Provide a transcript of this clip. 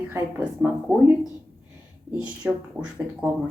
Хай посмакують і щоб у швидкому.